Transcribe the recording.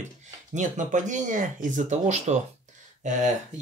Нет нападения из-за того, что